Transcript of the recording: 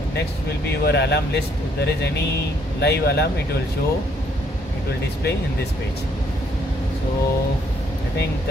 Next will be your alarm list. If there is any live alarm, it will show, it will display in this page. So I think